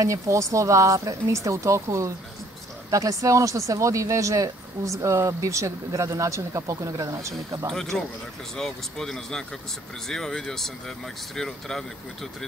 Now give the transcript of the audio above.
Poslova, niste u toku. Dakle, sve ono što se vodi i veže uz bivšeg gradonačelnika, pokojnog gradonačelnika Bandića. To je drugo, dakle, za ovog gospodina znam kako se preziva, vidio sam da je magistrirao u Travniku i to.